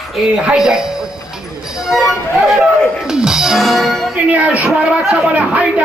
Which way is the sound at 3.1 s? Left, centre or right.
Centre.